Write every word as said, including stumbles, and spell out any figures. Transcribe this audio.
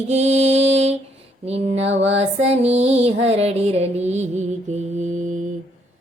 ಹೀಗೆ, ನಿನ್ನ ವಾಸನಿ ಹರಡಿರಲಿ ಹೀಗೆ.